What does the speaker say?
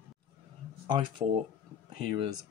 I thought he was